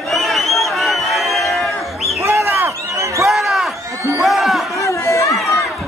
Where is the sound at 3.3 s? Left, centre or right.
Centre.